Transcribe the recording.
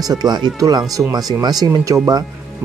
Setelah itu langsung masing-masing mencoba.